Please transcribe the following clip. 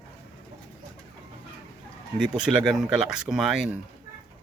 Hindi po sila ganun kalakas kumain.